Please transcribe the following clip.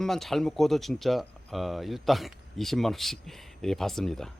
잘 묶어도 진짜 일당 20만 원씩 받습니다.